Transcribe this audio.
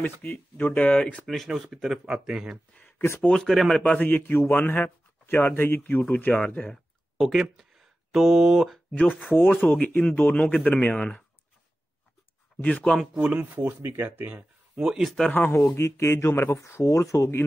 इसकी जो एक्सप्लेनेशन है उसकी तरफ आते हैं कि सपोज करें हमारे पास ये Q1 है चार्ज है, ये Q2 charge है। ओके, तो जो फोर्स होगी इन दोनों के दरमियान, जिसको हम कूलम फोर्स भी कहते हैं, वो इस तरह होगी कि जो हमारे पास फोर्स होगी।